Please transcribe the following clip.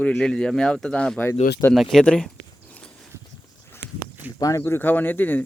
પૂરી લઈ લીધી. અમે આવતા હતા ભાઈ દોસ્તરના ખેતરે, પાણીપુરી ખાવાની હતી ને.